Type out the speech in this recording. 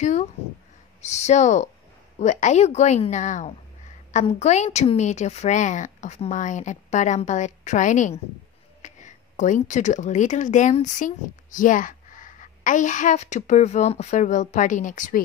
2. So, where are you going now? I'm going to meet a friend of mine at Badam Ballet Training. Going to do a little dancing? Yeah, I have to perform a farewell party next week.